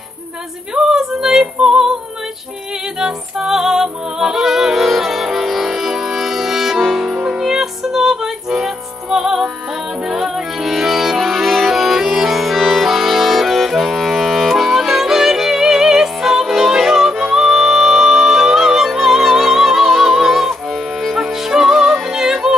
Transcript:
До звездной полночи, до самой. Мне снова детство подари. Поговори со мною, мама, о чем-нибудь.